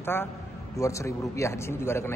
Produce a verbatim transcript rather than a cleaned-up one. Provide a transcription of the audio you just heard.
Dua ratus ribu rupiah. Di sini juga ada kenaikan.